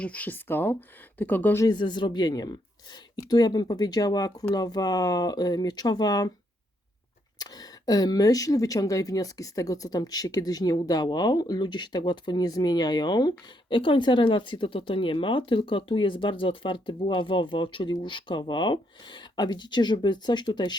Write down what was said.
Wszystko, tylko gorzej ze zrobieniem. I tu ja bym powiedziała, królowa mieczowa, myśl, wyciągaj wnioski z tego, co tam ci się kiedyś nie udało. Ludzie się tak łatwo nie zmieniają. Końca relacji to nie ma, tylko tu jest bardzo otwarty buławowo, czyli łóżkowo. A widzicie, żeby coś tutaj się